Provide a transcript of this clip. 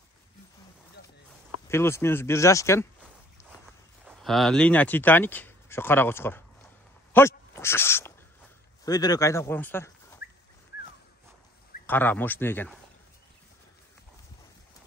Плюс минус 1 жаш экен. Линия Титаник, ошо кара кочкор. Хош! Өйдөрөөк айдап коюңуздар. Кара, мощный экен.